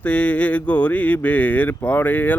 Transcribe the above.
গরিবের পড়ে।